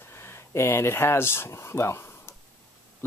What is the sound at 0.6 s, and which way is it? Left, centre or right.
Speech, left.